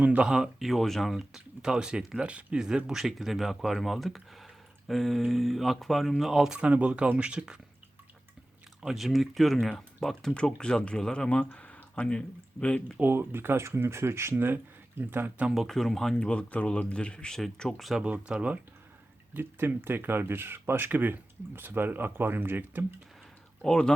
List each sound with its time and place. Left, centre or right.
0.2 s speech: centre
0.7 s speech: centre
1.1 s speech: centre
6.5 s speech: right
8.8 s speech: centre
10.3 s speech: centre
13.0 s speech: right
14.3 s speech: right
15.5 s speech: centre
16.1 s speech: centre
17.3 s speech: centre
18.0 s speech: centre
19.3 s speech: right
23.6 s speech: centre